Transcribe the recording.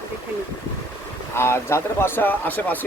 দেখে নিন। আর যাদের বাসা আশেপাশে।